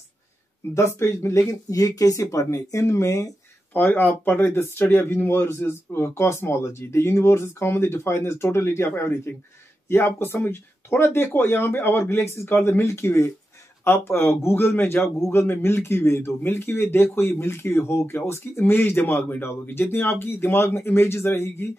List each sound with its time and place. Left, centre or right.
0.7 s speech: left
3.7 s speech: left
13.8 s speech: left
15.4 s speech: left